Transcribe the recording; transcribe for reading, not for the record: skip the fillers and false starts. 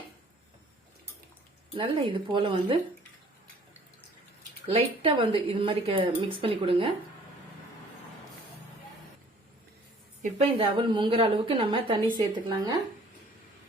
நல்லா இது போல வந்து லைட்டா வந்து இது மாதிரி மிக்ஸ் பண்ணி கொடுங்க. இப்போ இந்த அவல் முங்குற அளவுக்கு நம்ம தண்ணி சேர்த்துக்கலாங்க.